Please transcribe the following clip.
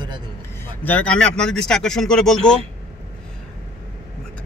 যাই হোক, আমি আপনাদের দৃষ্টি আকর্ষণ করে বলবো।